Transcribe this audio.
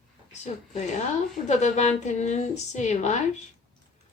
Şapkaya. Burada da Ben 10'in şeyi var.